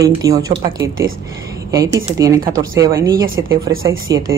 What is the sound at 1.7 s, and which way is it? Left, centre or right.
Speech, centre.